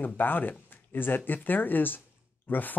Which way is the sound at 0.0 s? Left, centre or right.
Left.